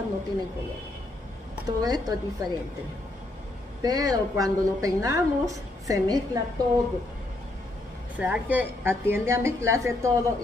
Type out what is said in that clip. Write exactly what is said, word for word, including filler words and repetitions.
No tienen color. Todo esto es diferente. Pero cuando lo peinamos, se mezcla todo. O sea que tiende a mezclarse todo.